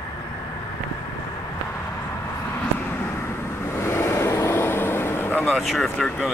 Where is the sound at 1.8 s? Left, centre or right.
Left.